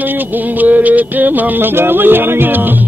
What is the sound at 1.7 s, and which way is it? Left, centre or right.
Music, right.